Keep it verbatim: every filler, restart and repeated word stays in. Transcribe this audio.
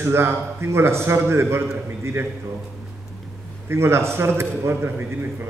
Ciudad, tengo la suerte de poder transmitir esto. Tengo la suerte de poder transmitir mis conocimientos.